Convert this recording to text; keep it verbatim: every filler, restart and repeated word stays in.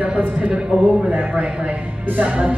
Up, let's pivot over that right leg. Keep that left.